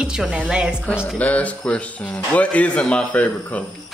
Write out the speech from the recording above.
Get you on that last question. All right, last question. What isn't my favorite color?